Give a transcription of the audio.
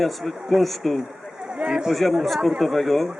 Swych kunsztu i poziomu sportowego.